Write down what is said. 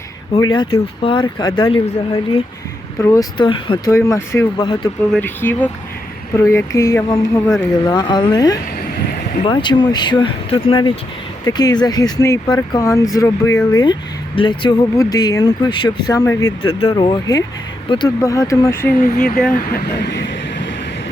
Гуляти в парк, а далі взагалі просто той масив багатоповерхівок, про який я вам говорила. Але бачимо, що тут навіть такий захисний паркан зробили для цього будинку, щоб саме від дороги, бо тут багато машин їде.